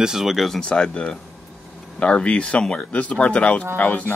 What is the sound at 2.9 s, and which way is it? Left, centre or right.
Speech, left.